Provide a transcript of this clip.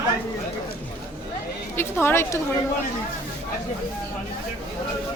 একটু ধরো, একটু ধরো।